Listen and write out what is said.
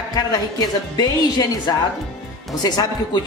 Cara da riqueza bem higienizado. Vocês sabem que o